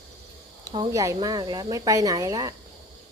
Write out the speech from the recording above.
ท้องใหญ่มากแล้วไม่ไปไหนละ